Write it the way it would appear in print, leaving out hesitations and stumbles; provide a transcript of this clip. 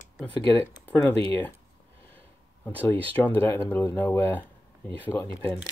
and forget it for another year until you're stranded out in the middle of nowhere and you've forgotten your PIN.